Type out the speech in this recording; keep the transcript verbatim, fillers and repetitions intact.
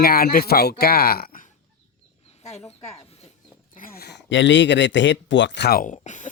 งานไปเฝ้าก้า ใกล้ลกกาจะง่ายเขา ยายลีก็ได้แต่เฮ็ดปวกเถ่า